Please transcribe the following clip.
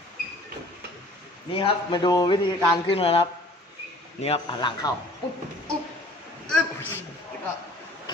นี่ครับมาดูวิธีการขึ้นมาครับ นี่ครับหันหลังเข้าปุ๊บปุ๊บอึ๊บแล้วก็